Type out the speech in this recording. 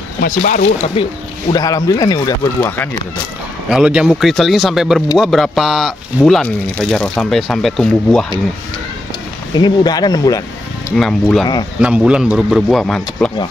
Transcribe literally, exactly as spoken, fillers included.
Masih baru, tapi udah alhamdulillah nih udah berbuah kan gitu tuh. Kalau jambu kristal ini sampai berbuah berapa bulan ini Pak Jarwo? Sampai sampai tumbuh buah ini? Ini udah ada enam bulan. enam bulan. Hmm. enam bulan baru berbuah, mantep lah. Ya.